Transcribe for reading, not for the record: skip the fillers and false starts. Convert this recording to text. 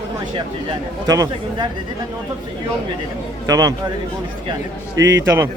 O zaman şey yapacağız yani. Tamam. Otobüse gönder dedi. Ben de otobüse iyi olmuyor dedim. Tamam. Öyle bir konuştuk yani. İyi, tamam.